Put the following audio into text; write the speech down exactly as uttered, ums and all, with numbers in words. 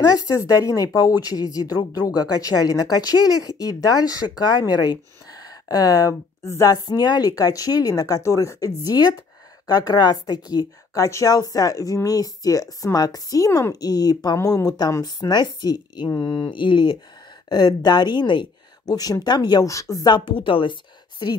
Настя с Дариной по очереди друг друга качали на качелях и дальше камерой э, засняли качели, на которых дед как раз-таки качался вместе с Максимом и, по-моему, там с Настей или э, Дариной. В общем, там я уж запуталась среди.